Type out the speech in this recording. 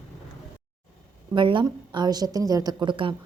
വെള്ളം ആവശ്യത്തിന് ചേർത്ത് കൊടുക്കാം.